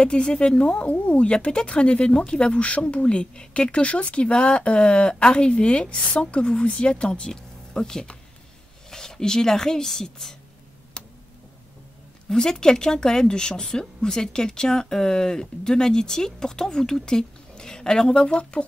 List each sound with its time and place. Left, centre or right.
0.0 s speech: left
0.7 s speech: left; by 10.3 s centre
12.4 s speech: centre